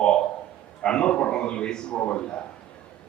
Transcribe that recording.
കണ്ണൂർ പട്ടണത്തിൽ waste problem ഇല്ല.